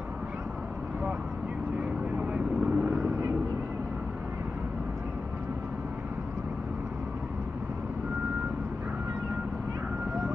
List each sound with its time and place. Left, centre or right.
1.8 s vehicle: right